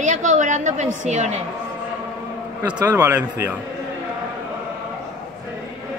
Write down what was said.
Cobrando pensiones. Esto es Valencia.